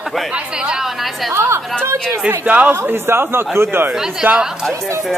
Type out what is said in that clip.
Wait. I say Dale and I say Luck, but I'm His dial's not good though. His dial. I can't say.